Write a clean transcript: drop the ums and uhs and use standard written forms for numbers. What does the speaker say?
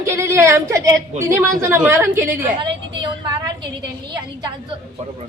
केलेली आहे. आमच्या त्या तिन्ही माणसांना मारहाण केलेली आहे. आम्हाला तिथे येऊन मारहाण केली त्यांनी आणि.